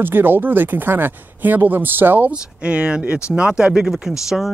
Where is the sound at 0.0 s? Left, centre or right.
Right.